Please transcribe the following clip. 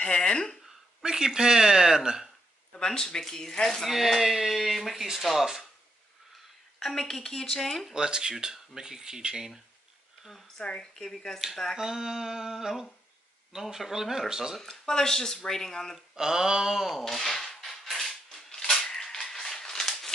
Pin. Mickey pin! A bunch of Mickey heads on it. Yay, Mickey stuff. A Mickey keychain. Well, that's cute. Mickey keychain. Oh, sorry. Gave you guys the back. I don't know if it really matters, does it? Well, there's just writing on the... Oh, okay.